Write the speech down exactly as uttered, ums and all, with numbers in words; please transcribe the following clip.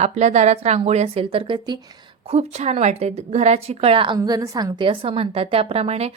आपल्या दारात रांगोळी असेल तर ती खूप छान वाटते. घराची कळा अंगण सांगते असं म्हणतात, त्याप्रमाणे.